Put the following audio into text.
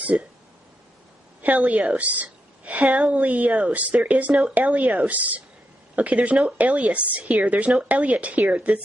Helios. Helios. There is no Elios. Okay, there's no Elias here. There's no Elliot here.